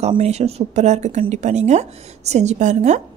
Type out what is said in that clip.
Combination சூப்பராக இருக்குது. கண்டிப்பாக நீங்கள் செஞ்சு பாருங்கள்.